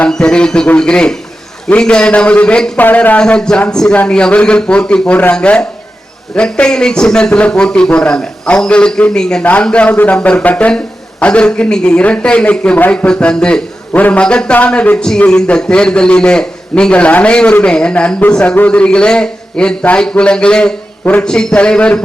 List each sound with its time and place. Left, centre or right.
0.0 s a man's voice: centre
21.2 s speech: centre